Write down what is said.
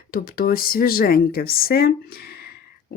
Тобто ось свіженьке все.